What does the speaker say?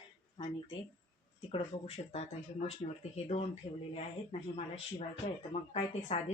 आणि ते तिकडं बघू शकता, आता हे मशनीवरती हे दोन ठेवलेले आहेत ना, हे मला शिवायचे आहेत. तर मग काय ते साधे.